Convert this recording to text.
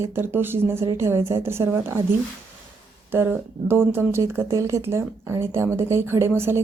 तर तो शिजण्यासाठी ठेवायचा आहे. तर सर्वात आधी तर 2 चमचे इतकं तेल घेतलं आणि त्यामध्ये काही खडे मसाले.